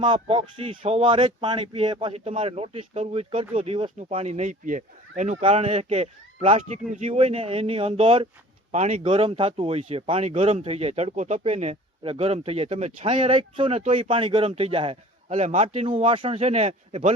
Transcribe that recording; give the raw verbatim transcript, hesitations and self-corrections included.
પક્ષી સવારે જ પાણી પીએ. પછી તમારે નોટિસ કરવું હોય તો કરજો, દિવસનું પાણી નહીં પીએ. એનું કારણ એ કે પ્લાસ્ટિકનું જે હોય ને એની અંદર પાણી ગરમ થતું હોય છે, પાણી ગરમ થઈ જાય, તડકો તપે ને એટલે ગરમ થઈ જાય. તમે છાંયે રાખશો ને તો એ પાણી ગરમ થઈ જાય. એટલે માટીનું વાસણ છે ને એ ભલે.